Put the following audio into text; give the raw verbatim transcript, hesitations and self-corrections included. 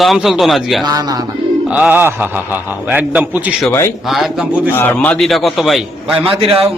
দাম চলতো না আজকে? না না না। আহা হা হা হা, একদম পঁচিশশো ভাই। হ্যাঁ, একদম পঁচিশশো। আর মাদিটা কত ভাই? ভাই, মাদিরা।